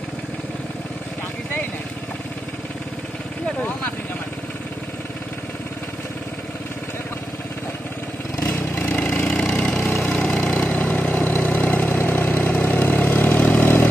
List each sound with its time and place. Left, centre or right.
8.4 s vehicle: left
8.8 s engine: left
10.1 s vehicle: centre; by 13.8 s left